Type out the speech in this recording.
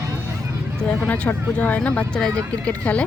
তো এখন আর ছট পুজো হয় না, বাচ্চারা এই যে ক্রিকেট খেলে।